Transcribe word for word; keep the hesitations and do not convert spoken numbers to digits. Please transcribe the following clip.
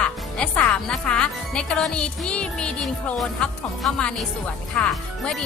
และ สาม นะคะ ในกรณีที่มีดินโคลนทับถมเข้ามาในสวนค่ะ เมื่อดิน